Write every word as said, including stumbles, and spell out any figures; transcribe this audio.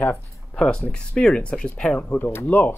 Have personal experience, such as parenthood or loss.